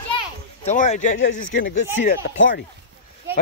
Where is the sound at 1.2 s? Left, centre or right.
Left.